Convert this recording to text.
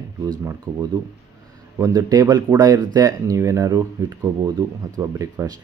Use ಮಾಡ್ಕೋಬೋದು. ಒಂದು table ಕೂಡ ಇರುತ್ತೆ, ನೀವೇನಾದ್ರು ಇಟ್ಕೋಬೋದು ಅಥವಾ ಬ್ರೇಕ್ಫಾಸ್ಟ್.